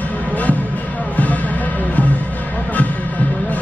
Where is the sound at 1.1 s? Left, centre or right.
Left.